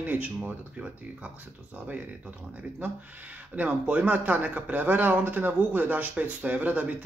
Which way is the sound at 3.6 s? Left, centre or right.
Right.